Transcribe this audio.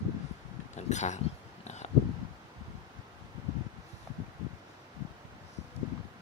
ด้านข้างนะครับ